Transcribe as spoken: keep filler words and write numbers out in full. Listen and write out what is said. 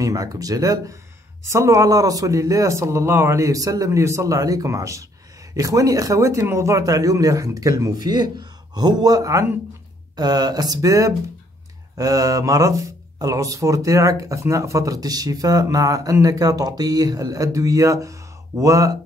معكم جلال. صلوا على رسول الله صلى الله عليه وسلم ليصلى عليكم عشر. إخواني أخواتي، الموضوع تاع اليوم اللي راح نتكلموا فيه هو عن أسباب مرض العصفور تاعك أثناء فترة الشفاء، مع أنك تعطيه الأدوية. و.